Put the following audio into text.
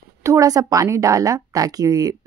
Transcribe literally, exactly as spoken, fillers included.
थोड़ा सा पानी डाला ताकि।